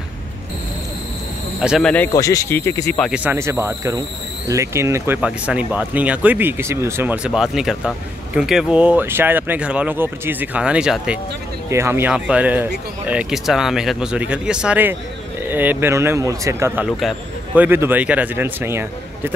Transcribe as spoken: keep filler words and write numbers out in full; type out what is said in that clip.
अच्छा, मैंने कोशिश की कि किसी पाकिस्तानी से बात करूं, लेकिन कोई पाकिस्तानी बात नहीं है, कोई भी किसी भी दूसरे मुल्क से बात नहीं करता, क्योंकि वो शायद अपने घर वालों को अपनी चीज़ दिखाना नहीं चाहते कि हम यहाँ पर किस तरह मेहनत मजदूरी करते। ये सारे बैरून मुल्क से इनका ताल्लुक़ है, कोई भी दुबई का रेजिडेंस नहीं है। जितना।